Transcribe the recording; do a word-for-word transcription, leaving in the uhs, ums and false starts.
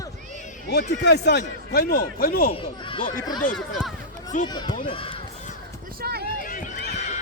От тікай, Саня! Хайно, хайно, кажу. До, і продовжуй вперед. Супер, молодець.